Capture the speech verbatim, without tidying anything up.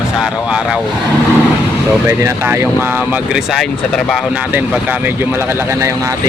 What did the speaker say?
Sa araw-araw. So pwede na tayong ah, mag-resign sa trabaho natin pagka medyo malaki-laki na yung ating